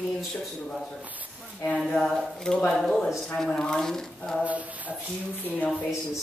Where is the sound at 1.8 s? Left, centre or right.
Centre.